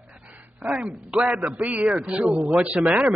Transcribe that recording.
I'm glad to be here, too. What's the matter,